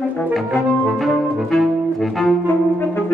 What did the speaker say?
(no speech)